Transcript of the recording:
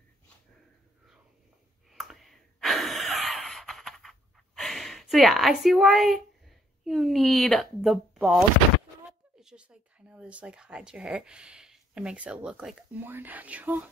So yeah, I see why you need the bald cap. It just like kind of just like hides your hair and makes it look like more natural.